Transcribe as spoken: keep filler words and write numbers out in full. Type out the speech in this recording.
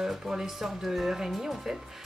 Pour les sœurs de Rémi en fait.